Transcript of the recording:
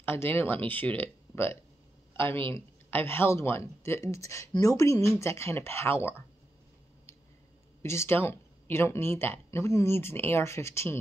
They didn't let me shoot it, but I mean, I've held one. Nobody needs that kind of power. We just don't. You don't need that. Nobody needs an AR-15.